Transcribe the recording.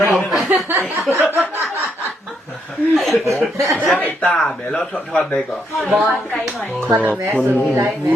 โอ้ เสียงไอ้ต้าแหม แล้วท่อนใดก่อน บ่ ไกลหน่อย ขอบคุณ